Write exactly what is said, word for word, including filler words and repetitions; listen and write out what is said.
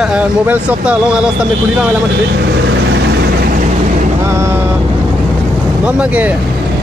Mobile shop ta long alos tame kuli bang lama di. Non mage.